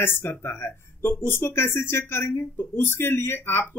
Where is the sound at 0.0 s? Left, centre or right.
Left.